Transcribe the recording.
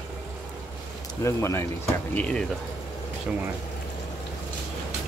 Lưng bọn này thì chả phải nghĩ gì rồi. Nói chung là.